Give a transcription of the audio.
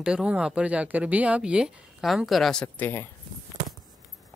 हो वहाँ पर जाकर भी आप ये काम करा सकते हैं।